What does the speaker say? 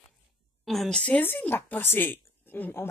Mwen m sezi, m pa t panse yon.